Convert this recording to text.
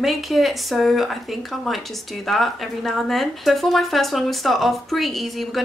Make it, so I think I might just do that every now and then. So for my first one, I'm going to start off pretty easy. We're going